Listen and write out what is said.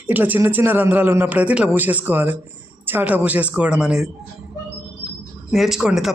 ఇట్లా చిన్న చిన్న రంధ్రాలు ఉన్నప్పుడైతే ఇట్లా పూసేసుకోవాలి. చాటా పూసేసుకోవడం అనేది నేర్చుకోండి.